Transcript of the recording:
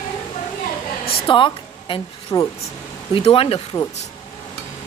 Stalk and fruits. We don't want the fruits.